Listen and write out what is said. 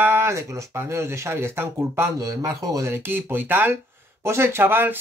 de que los palmeros de Xavi le están culpando del mal juego del equipo y tal, pues el chaval